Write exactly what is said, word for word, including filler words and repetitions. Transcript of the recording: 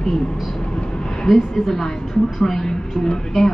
Eight. This is a line two train to Air.